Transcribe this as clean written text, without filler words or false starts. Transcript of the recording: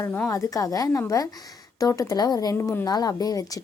அதுக்காக நம்ம தோட்டத்தில் ஒரு 2-3 நாள் அப்படியே வச்சுட்டு.